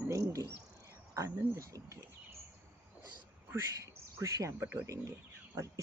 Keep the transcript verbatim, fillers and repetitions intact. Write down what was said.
लेंगे, आनंद लेंगे, खुशी खुशियाँ बटोरेंगे और।